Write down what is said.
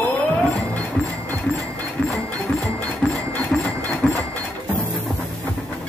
(no speech)